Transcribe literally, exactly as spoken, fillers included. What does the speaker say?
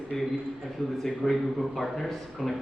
I feel it's a great group of partners connected.